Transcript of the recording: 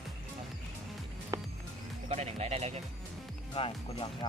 แล้วก็ได้หนึ่ง life ได้แล้วใช่ไหม ได้กดยัง